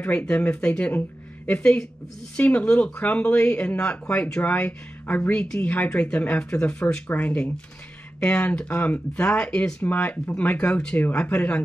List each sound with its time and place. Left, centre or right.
0.0 s speech: centre